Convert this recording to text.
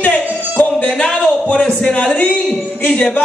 Condenado por el Sanedrín y llevado.